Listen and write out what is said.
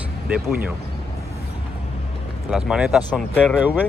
De puño. Las manetas son TRV.